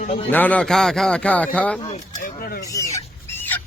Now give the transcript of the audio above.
না না, খা খা খা খা।